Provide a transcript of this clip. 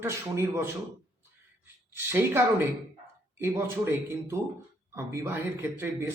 শনির বছর, সেই কারণে এবছরে কিন্তু বিবাহের ক্ষেত্রে বেশ।